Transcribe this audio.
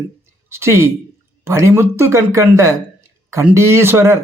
Sri பனிமுத்து Kankanda Kandeeswarar.